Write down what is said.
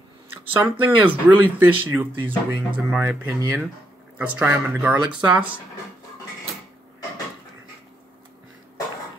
Something is really fishy with these wings, in my opinion. Let's try them in the garlic sauce.